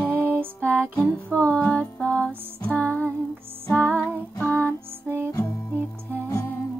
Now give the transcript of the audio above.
Back and forth all this time, 'cause I honestly believed him.